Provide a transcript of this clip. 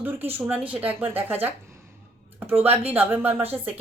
দূর কি শুনানি সেটা একবার দেখা যাক। প্রবাবলি নভেম্বর মাসের সেকেন্ড।